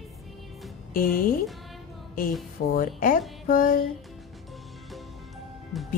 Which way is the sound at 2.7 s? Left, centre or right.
Left.